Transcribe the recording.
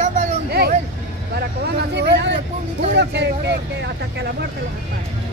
Llama Don Joel. Barack Obama, sí, mira, juro que hasta que la muerte los separe.